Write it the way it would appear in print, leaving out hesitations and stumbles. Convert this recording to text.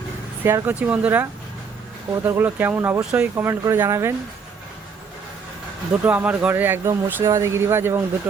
Share করছি বন্ধুরা। কবুতরগুলো কেমন অবশ্যই কমেন্ট করে জানাবেন। দুটো আমার ঘরে একদম মুর্শিদাবাদে গিরিবাজ এবং দুটো।